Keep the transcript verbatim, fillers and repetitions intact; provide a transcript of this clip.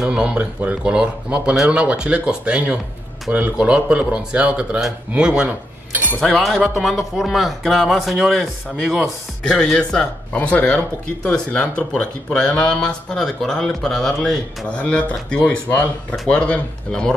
Un nombre por el color. Vamos a poner un aguachile costeño por el color, por el bronceado que trae. Muy bueno. Pues ahí va, ahí va tomando forma. Que nada más, señores, amigos, qué belleza. Vamos a agregar un poquito de cilantro por aquí, por allá, nada más para decorarle, para darle, para darle atractivo visual. Recuerden, el amor